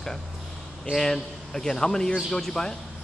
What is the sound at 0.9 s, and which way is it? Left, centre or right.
A man's voice, centre.